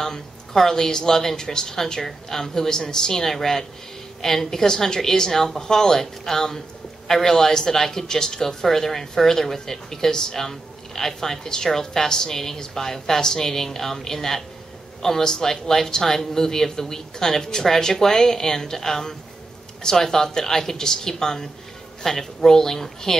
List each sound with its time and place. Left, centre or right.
0.0 s speech: centre